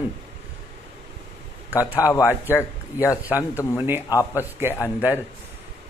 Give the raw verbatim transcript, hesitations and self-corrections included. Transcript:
कथावाचक या संत मुनि आपस के अंदर।